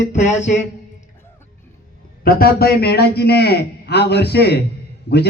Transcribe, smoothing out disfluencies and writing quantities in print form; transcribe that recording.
થયા છે. પ્રતાપભાઈ મેણાજીને આ વર્ષે ગુજરાત.